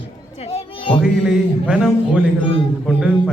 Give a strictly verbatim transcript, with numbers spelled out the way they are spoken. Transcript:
வகையிலே பனம் ஓலைகள் கொண்டு.